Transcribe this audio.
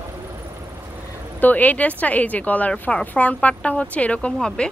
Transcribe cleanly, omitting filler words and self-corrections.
তো এই ড্রেসটা এই যে গলার ফ্রন্ট পার্টটা হচ্ছে এরকম হবে।